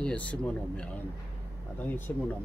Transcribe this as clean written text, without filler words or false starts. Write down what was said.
심어 놓으면